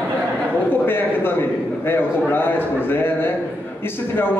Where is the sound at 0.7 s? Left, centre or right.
Left.